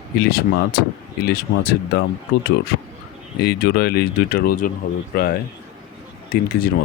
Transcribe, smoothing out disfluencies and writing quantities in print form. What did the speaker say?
ইলিশ মাছ, ইলিশ মাছের দাম প্রচুর। এই জোড়া ইলিশ দুইটার ওজন হবে প্রায় 3 কেজির মতো।